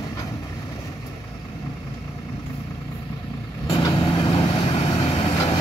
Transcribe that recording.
(no speech)